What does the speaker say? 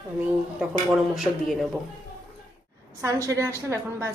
আমি তখন গরম মশলা দিয়ে নেব। স্নান সেরে আসলাম, এখন বাজে।